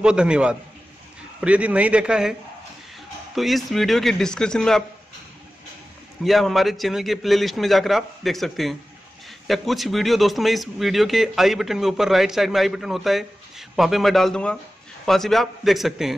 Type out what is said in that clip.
बहुत धन्यवाद। और यदि नहीं देखा है तो इस वीडियो के डिस्क्रिप्शन में आप या हमारे चैनल के प्लेलिस्ट में जाकर आप देख सकते हैं, या कुछ वीडियो दोस्तों मैं इस वीडियो के आई बटन में ऊपर राइट साइड में आई बटन होता है वहाँ पे मैं डाल दूंगा, वहाँ से भी आप देख सकते हैं।